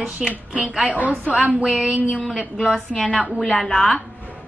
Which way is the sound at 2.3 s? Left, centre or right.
Centre.